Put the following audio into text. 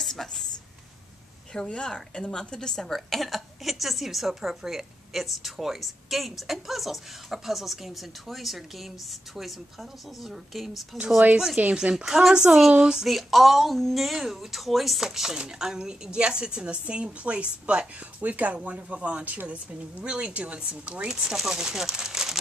Christmas. Here we are in the month of December, and it just seems so appropriate. It's toys, games, and puzzles. Or puzzles, games, and toys, or games, toys, and puzzles, or games, puzzles, and toys. Toys, Games, and Come and see puzzles. the all-new toy section. Yes, it's in the same place, but we've got a wonderful volunteer that's been really doing some great stuff over here.